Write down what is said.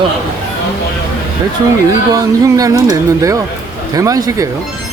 대충 일본 흉내는 냈는데요. 대만식이에요.